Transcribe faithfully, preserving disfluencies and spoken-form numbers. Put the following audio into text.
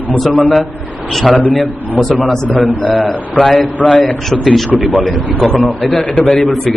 মুসলমানরা সারা দুনিয়ার মুসলমান আছে ধরেন প্রায় প্রায় একশো তিরিশ কোটি বলে আর কি, কখনো এটা এটা ভ্যারিয়েবল ফিগার।